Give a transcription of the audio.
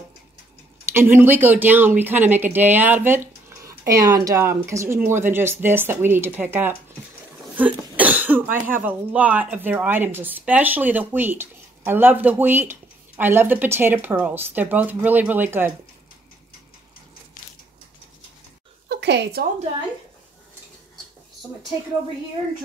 And when we go down, we kind of make a day out of it. And because there's more than just this that we need to pick up. I have a lot of their items, especially the wheat. I love the wheat. I love the potato pearls. They're both really, really good. Okay, it's all done. So I'm going to take it over here and